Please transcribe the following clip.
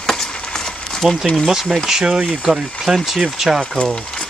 One thing you must make sure you've got plenty of charcoal.